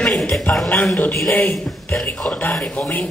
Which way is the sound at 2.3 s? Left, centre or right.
Centre.